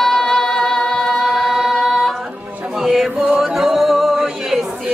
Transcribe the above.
Не буду есть.